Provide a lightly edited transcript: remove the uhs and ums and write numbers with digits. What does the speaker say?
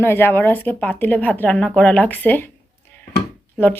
এই যে আবারও আজকে পাতিলে ভাত রান্না করা লাগছে।